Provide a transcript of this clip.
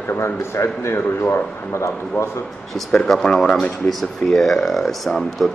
كمان بيسعدني رجوع محمد عبد الباسط. Și sper ca până la ora meciului să am tot.